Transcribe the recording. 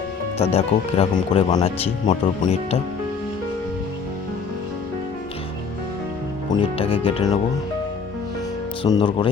তা দেখো কীরকম করে বানাচ্ছি মটর পনিরটা। পনিরটাকে কেটে নেব সুন্দর করে।